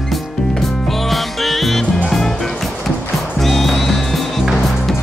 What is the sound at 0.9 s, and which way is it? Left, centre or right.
Music, centre.